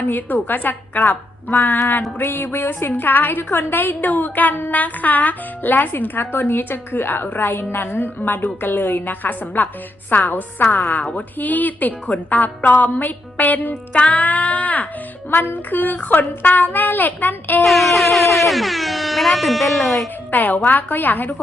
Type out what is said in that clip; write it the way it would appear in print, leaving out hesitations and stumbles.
นี้ตู่ก็จะกลับมารีวิวสินค้าให้ทุกคนได้ดูกันนะคะและสินค้าตัวนี้จะคืออะไรนั้นมาดูกันเลยนะคะสำหรับสาวๆที่ติดขนตาปลอมไม่เป็นจ้า มันคือขนตาแม่เหล็กนั่นเอง ไม่น่าตื่นเต้นเลย แต่ว่าก็อยากให้ทุกคน